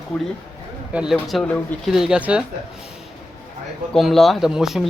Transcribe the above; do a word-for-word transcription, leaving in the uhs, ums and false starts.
কুড়ি। এখানে লেবু ছিল, লেবু বিক্রি হয়ে গেছে। কমলা, এটা মৌসুমি।